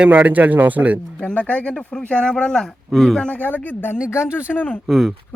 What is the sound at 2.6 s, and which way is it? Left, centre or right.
Speech, centre.